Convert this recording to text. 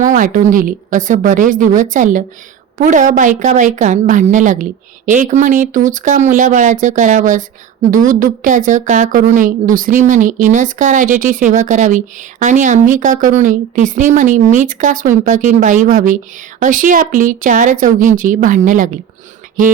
वाटून दिली. असं बरेच दिवस चाललं. पुढं बायका बायकां भांडणं लागली. एक म्हणे, तूच का मुलाबाळाचं करावंस, दूध दुभत्याचं का करू नये? दुसरी म्हणे, इनच का राजाची सेवा करावी आणि आम्ही का करू नये? तिसरी म्हणे, मीच का स्वयंपाकीन बाई व्हावे? अशी आपली चार चौघींची भांडणं लागली. हे.